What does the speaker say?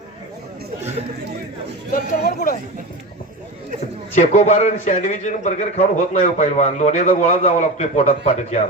चल चल, वर कुठं? चेकोबार आणि सँडविच आणि बर्गर खाऊन होत नाही हो पैलवान, लोण्याचा गोळा जावा लागतोय पोटात पाटाच्या.